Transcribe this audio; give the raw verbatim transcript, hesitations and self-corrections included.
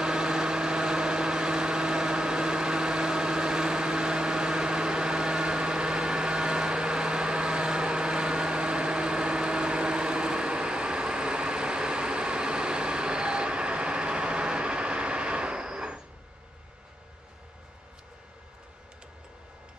(no speech)